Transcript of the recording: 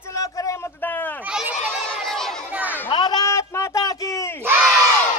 चलो करें मतदान। भारत माता की।